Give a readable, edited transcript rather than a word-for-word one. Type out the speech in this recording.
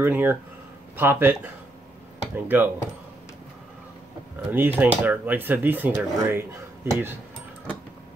In here, pop it, and go. And these things are, like I said, these things are great. These.